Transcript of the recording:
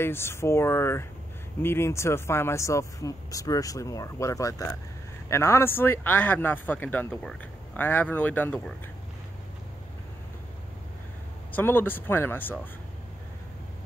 For needing to find myself spiritually more, whatever like that. And honestly, I have not fucking done the work. I haven't really done the work. So I'm a little disappointed in myself.